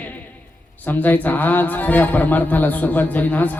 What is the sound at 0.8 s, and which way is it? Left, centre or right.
Speech, left.